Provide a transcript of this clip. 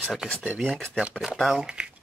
Que esté bien, que esté apretado.